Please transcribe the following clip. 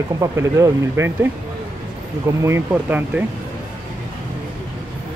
Con papeles de 2020, algo muy importante.